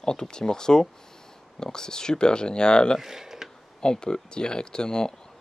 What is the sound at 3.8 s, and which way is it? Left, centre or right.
Speech, centre.